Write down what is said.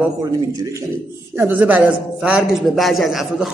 خوردیم، اینجوری کردیم. این اندازه بعد از فرگش به بعضی از افراد.